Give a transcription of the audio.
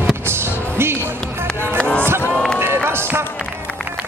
1、2、3、出ました。